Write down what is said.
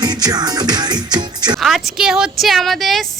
আজকে হচ্ছে আমাদের।